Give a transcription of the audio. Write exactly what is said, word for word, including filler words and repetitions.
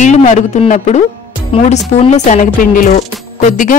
నీళ్లు మరుగుతున్నప్పుడు మూడు స్పూన్ల శనగపిండిలో కొద్దిగా